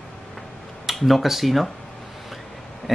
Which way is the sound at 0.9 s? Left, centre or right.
Centre.